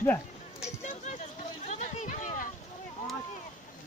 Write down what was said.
لا.